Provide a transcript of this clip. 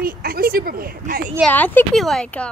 We're super bored. Yeah, I think we like.